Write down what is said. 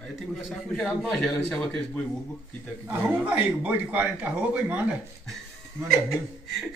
Aí tem que conversar com o Geraldo Magela, ver se arruma aqueles boi urbo que tá aqui. Arruma aí, o boi de 40 arroba e manda. Manda vir.